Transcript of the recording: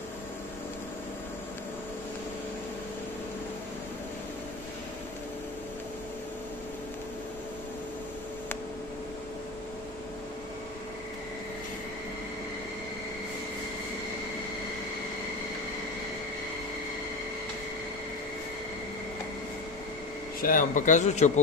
Сейчас я вам покажу, что получилось.